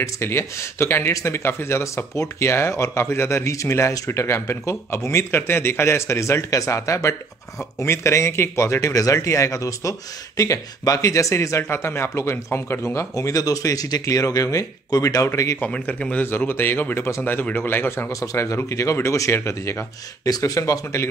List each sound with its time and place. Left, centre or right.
0.0 s speech: left
8.9 s speech: left
14.0 s speech: left
15.2 s speech: left
15.6 s speech: centre; by 18.0 s left
18.2 s speech: left
20.2 s speech: left